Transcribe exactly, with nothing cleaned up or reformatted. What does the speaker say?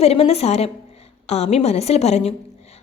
വരുമെന്ന് സാരം, ആമി മനസ്സിൽ പറഞ്ഞു.